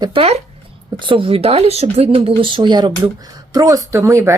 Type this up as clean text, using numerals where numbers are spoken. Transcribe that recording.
Тепер отсовую далі, щоб видно було, що я роблю. Просто ми беремо.